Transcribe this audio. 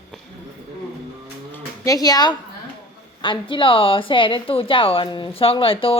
ยายเขียว อันจิหล่อแช่ในตู้เจ้าอัน200โต